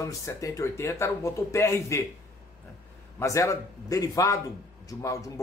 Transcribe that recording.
Anos 70 e 80 era o motor PRV, né? Mas era derivado de um